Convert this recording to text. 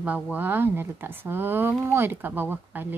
Bawah, Ina letak semua dekat bawah kepala.